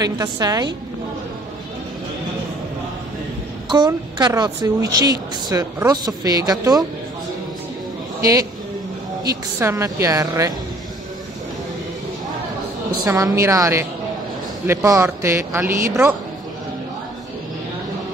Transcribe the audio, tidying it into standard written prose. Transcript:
36 con carrozze UICX rosso fegato e XMPR. Possiamo ammirare le porte a libro.